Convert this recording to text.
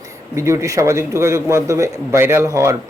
ভিডিওটি সামাজিক যোগাযোগ মাধ্যমে ভাইরাল হওয়ার।